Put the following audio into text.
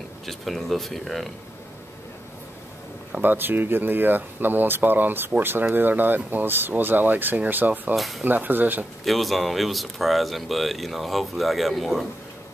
Just putting a little fear in them. How about you getting the number one spot on SportsCenter the other night? What was that like seeing yourself in that position? It was surprising, but you know, hopefully I got more.